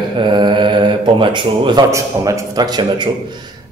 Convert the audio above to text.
Po meczu, znaczy po meczu, w trakcie meczu.